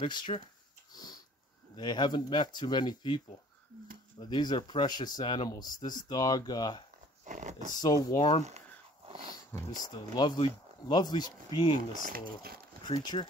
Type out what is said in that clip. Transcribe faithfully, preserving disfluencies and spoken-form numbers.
Mixture. They haven't met too many people, but these are precious animals. This dog uh, is so warm. Just a lovely, lovely being, this little creature.